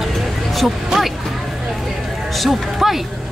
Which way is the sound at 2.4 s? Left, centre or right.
Centre.